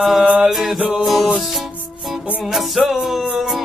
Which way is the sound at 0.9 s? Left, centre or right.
Centre.